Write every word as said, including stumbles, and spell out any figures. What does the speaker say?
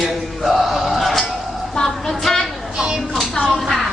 บอกรสชาติของของซองค่ะ